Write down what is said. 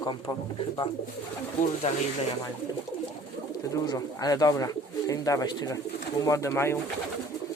Kompot chyba. Kurde, ale jedzenia mają tu. To dużo, ale dobra, to im dawać tyle, bo młode mają.